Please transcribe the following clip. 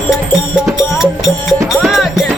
हाँ।